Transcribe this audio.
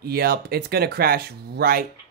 Yep, it's gonna crash right.